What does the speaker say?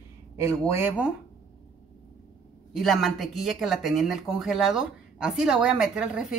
El huevo y la mantequilla que la tenía en el congelador. Así la voy a meter al refrigerador.